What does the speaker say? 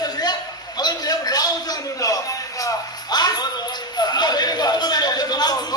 మళ్ళీ ఏం రావు సార్ మీరు. ఆ?